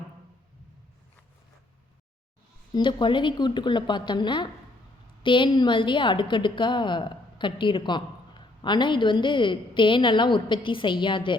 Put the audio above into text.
இந்த குளவி கூட்டுக்குள்ளே பார்த்தோம்னா தேன் மாதிரியே அடுக்கடுக்காக கட்டியிருக்கோம். ஆனால் இது வந்து தேனெல்லாம் உற்பத்தி செய்யாது.